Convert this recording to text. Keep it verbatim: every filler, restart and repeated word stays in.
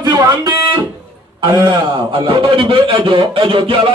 Ti wà ń bí. Allah, Allah. Kó tó di pé ẹjọ́ ẹjọ́ kí alá.